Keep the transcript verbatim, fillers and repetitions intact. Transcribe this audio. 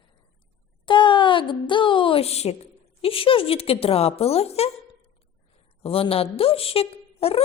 Так, дощик. І що ж, дітки, трапилося? Вона дощик.